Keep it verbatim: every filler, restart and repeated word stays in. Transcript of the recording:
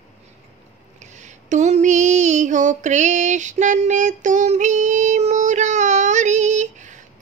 तुम्ही हो कृष्णन तुम्ही मुरारी।